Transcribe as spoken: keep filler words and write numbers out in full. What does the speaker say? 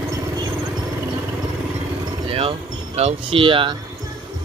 เดี๋ยวเราเชียร์